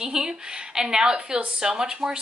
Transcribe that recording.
And now it feels so much more